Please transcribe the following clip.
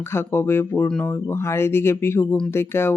কবে পূর্ণ হইব। আর এদিকে পিহু ঘুম থেকে।